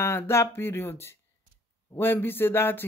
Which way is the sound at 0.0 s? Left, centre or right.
Left.